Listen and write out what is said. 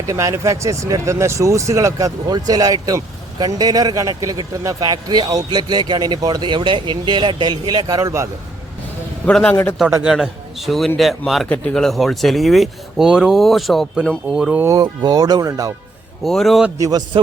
മാനുഫാക്ചേഴ്സിന്റെ അടുത്തുനിന്ന് ഷൂസുകളൊക്കെ ഹോൾസെയിലായിട്ടും കണ്ടെയ്നർ കണക്കിൽ കിട്ടുന്ന ഫാക്ടറി ഔട്ട്ലെറ്റിലേക്കാണ് ഇനി പോകുന്നത്. എവിടെ? ഇന്ത്യയിലെ ഡൽഹിയിലെ കരോൾ ബാഗ്. ഇവിടെ നിന്ന് അങ്ങോട്ട് തുടങ്ങുകയാണ് ഷൂവിന്റെ മാർക്കറ്റുകൾ ഹോൾസെയിൽ. ഈ ഓരോ ഷോപ്പിനും ഓരോ ഗോഡൗൺ ഉണ്ടാവും. ഓരോ ദിവസവും.